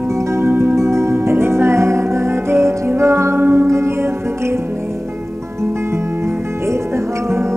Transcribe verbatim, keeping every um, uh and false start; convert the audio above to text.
And if I ever did you wrong, could you forgive me? If the whole